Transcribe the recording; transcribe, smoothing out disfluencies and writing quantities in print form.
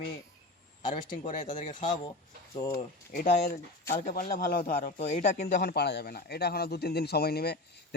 আমি হারভেস্টিং করে তাদেরকে খাওয়াবো। তো এটা এর কালকে পারলে ভালো হতো আরও। তো এটা কিন্তু এখন পারা যাবে না, এটা এখনও 2-3 দিন সময় নেবে।